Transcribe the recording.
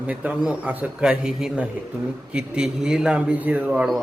मित्रांनो, असं काहीही नाही. तुम्ही कितीही लांबीची रॉड.